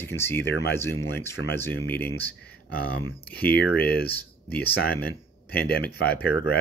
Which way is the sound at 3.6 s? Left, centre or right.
Left.